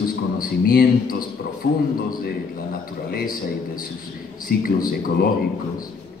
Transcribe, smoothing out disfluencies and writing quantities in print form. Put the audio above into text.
Sus conocimientos profundos de la naturaleza y de sus ciclos ecológicos.